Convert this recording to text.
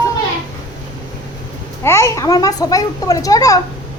এই আমার মা সবাই উঠতে বলেছে, ওঠো।